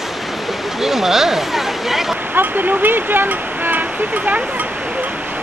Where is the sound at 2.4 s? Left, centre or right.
Right.